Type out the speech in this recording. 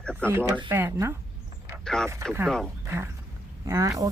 หลักร้อย 4กับ8เนาะ ครับ ถูกต้อง ค่ะโอ